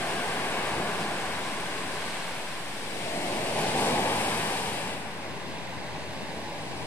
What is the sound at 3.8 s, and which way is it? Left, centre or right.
Waves, left.